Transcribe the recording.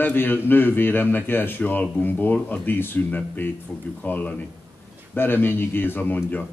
Levél nővéremnek első albumból a díszünnepélyt fogjuk hallani. Bereményi Géza mondja.